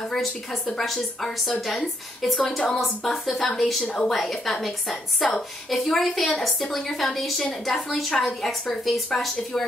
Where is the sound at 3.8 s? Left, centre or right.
Centre.